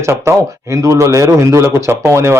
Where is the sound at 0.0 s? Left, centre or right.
Right.